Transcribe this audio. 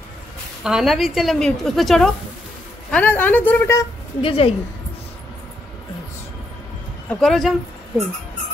आना भी चल लंबी, उस पर चढ़ो, आना आना दूर बेटा, गिर जाएगी। अब करो जंप।